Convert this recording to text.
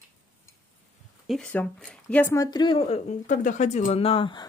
И все. Я смотрю, когда ходила на